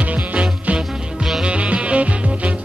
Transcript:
(no speech)